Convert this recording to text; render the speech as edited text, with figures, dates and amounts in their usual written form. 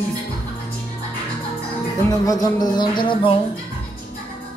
Bon.